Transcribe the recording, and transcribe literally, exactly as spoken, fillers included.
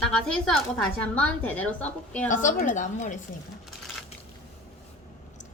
이따가 세수하고 다시 한번 제대로 써볼게요. 나 써볼래. 나 앞머리 있으니까.